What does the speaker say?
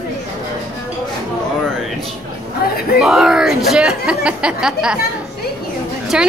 Large. Large. Turn.